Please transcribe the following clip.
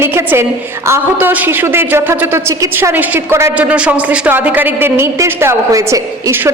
লিখেছেন, আহত শিশুদের যথাযথ চিকিৎসা নিশ্চিত করার জন্য সংশ্লিষ্ট আধিকারিকদের নির্দেশ দেওয়া হয়েছে। ঈশ্বর।